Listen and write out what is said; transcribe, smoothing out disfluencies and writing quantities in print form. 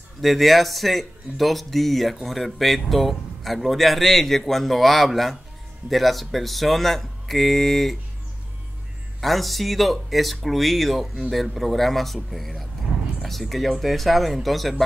Desde hace 2 días con respecto a Gloria Reyes cuando habla de las personas que han sido excluidos del programa Supérate. Así que ya ustedes saben, entonces.